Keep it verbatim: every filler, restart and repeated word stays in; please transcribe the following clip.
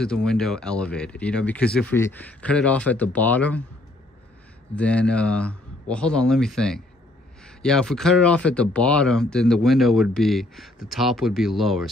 The window elevated, you know, because if we cut it off at the bottom, then, uh, well, hold on, let me think. Yeah, if we cut it off at the bottom, then the window would be, the top would be lower.